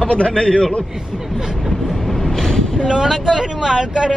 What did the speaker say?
അപ്പൊ തന്നെ ചെയ്തോളും. ലോണൊക്കെ വരുമ്പോ ആൾക്കാർ.